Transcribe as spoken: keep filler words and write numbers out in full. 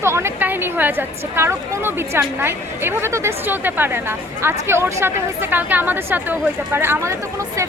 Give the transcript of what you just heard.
তো অনেক কাহিনী হয়ে যাচ্ছে, কারো কোনো বিচার নাই। এভাবে তো দেশ চলতে পারে না। আজকে ওর সাথে হয়েছে, কালকে আমাদের সাথেও হইতে পারে। আমাদের তো কোনো সেফ।